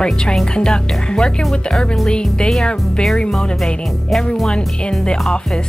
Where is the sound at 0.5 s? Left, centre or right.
Left.